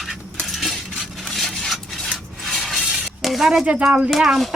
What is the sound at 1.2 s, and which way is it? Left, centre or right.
Rub, centre.